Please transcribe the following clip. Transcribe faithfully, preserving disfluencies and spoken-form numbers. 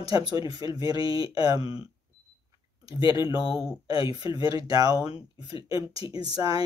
Sometimes when you feel very um very low, uh, you feel very down, you feel empty inside.